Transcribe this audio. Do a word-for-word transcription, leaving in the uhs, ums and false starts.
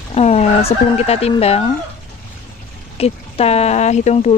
Uh, sebelum kita timbang, kita hitung dulu.